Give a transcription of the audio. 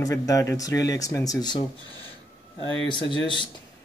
With that, it's really expensive. So I suggest